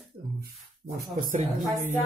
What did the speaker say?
Можешь посередине.